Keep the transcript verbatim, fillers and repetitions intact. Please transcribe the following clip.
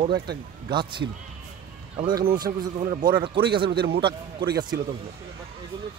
বড় একটা গাছ ছিল, আমরা যখন অনুষ্ঠান করছি তখন একটা বড় একটা কড়ই গাছের মধ্যে মোটা কড়ই গাছ ছিল তখন।